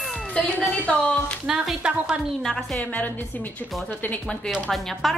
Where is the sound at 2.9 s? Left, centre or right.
Left.